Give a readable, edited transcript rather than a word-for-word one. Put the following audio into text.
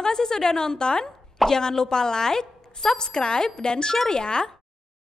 Terima kasih sudah nonton. Jangan lupa like, subscribe, dan share ya.